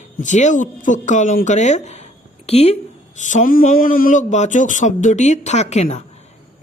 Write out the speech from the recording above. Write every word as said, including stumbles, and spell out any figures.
যে উৎপ্রেক্ষা অলঙ্কারে কি সম্ভাবনামূলক বাচক শব্দটি থাকে না।